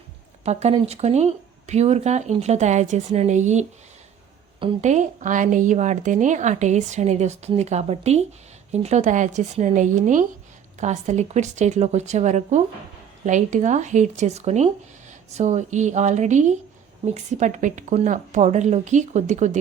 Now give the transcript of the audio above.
పక్కన ఉంచుకొని ప్యూర్గా ఇంట్లో తయారు చేసిన నెయ్యి ఉంటే ఆ నెయ్యి వాడితేనే ఆ టేస్ట్ అనేది వస్తుంది. కాబట్టి ఇంట్లో తయారు చేసిన నెయ్యిని కాస్త లిక్విడ్ స్టేట్లోకి వచ్చే వరకు లైట్గా హీట్ చేసుకొని, సో ఈ ఆల్రెడీ మిక్సీ పట్టి పెట్టుకున్న పౌడర్లోకి కొద్ది కొద్దిగా.